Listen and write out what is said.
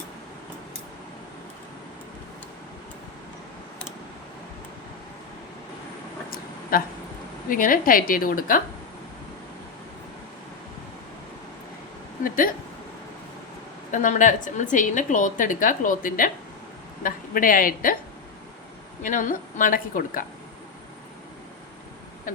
ഇതിങ്ങനെ ടൈറ്റ് ചെയ്ത് കൊടുക്കാം. എന്നിട്ട് നമ്മൾ ചെയ്യുന്ന ക്ലോത്ത് എടുക്കുക. ക്ലോത്തിന്റെ ഇവിടെയായിട്ട് ഇങ്ങനെ ഒന്ന് മടക്കി കൊടുക്കാം.